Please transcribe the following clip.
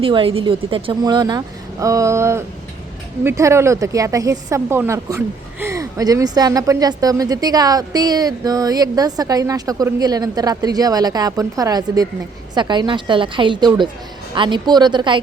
दिवाळी दिली होती. त्याच्यामुळं ना मी ठरवलं होतं की आता हे संपवणार कोण, म्हणजे मिस्टरांना पण जास्त म्हणजे ते एकदा सकाळी नाश्ता करून गेल्यानंतर रात्री जेवायला काय आपण फराळाचं देत नाही, सकाळी नाश्त्याला खाईल तेवढंच. आणि पोरं तर काय.